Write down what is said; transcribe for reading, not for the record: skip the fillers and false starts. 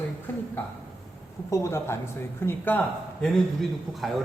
크니까, copper보다 반응성이 크니까 얘는 물이 넣고 가열.